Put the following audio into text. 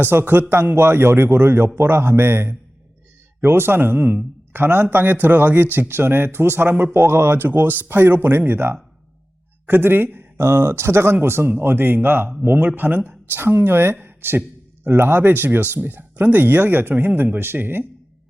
가서 그 땅과 여리고를 엿보라 하매, 여호수아는 가나안 땅에 들어가기 직전에 두 사람을 뽑아가지고 스파이로 보냅니다. 그들이 찾아간 곳은 어디인가? 몸을 파는 창녀의 집, 라합의 집이었습니다. 그런데 이야기가 좀 힘든 것이,